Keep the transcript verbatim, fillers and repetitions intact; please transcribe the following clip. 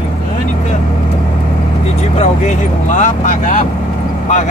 Mecânica, pedir para alguém regular, pagar, pagar.